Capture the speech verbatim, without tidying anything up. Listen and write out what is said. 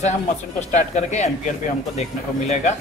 हम मशीन को स्टार्ट करके एम्पियर भी हमको देखने को मिलेगा।